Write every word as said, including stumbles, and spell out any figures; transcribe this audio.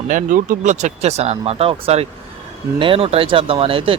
నేను యూట్యూబ్లో చెక్ చేశాను అనమాట. ఒకసారి నేను ట్రై చేద్దామని అయితే.